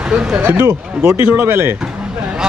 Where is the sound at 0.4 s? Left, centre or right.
Right.